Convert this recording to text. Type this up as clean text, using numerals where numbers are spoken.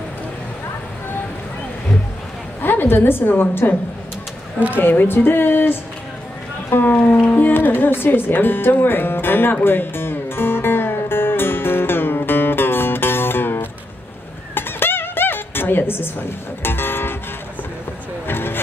I haven't done this in a long time. Okay, we do this. Yeah, no, seriously, don't worry. I'm not worried. Oh yeah, this is fun. Okay.